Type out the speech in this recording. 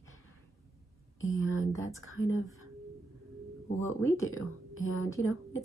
And that's kind of what we do. And you know, it's